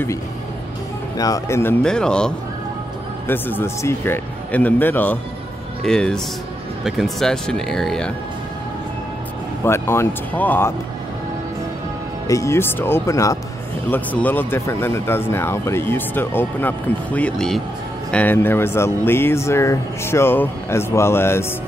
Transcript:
Now in the middle, this is the secret. In the middle is the concession area, but on top, it used to open up. It looks a little different than it does now, but it used to open up completely, and there was a laser show as well as